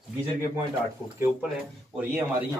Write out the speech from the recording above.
Geyser के point 8 foot के ऊपर है। और ये हमारी।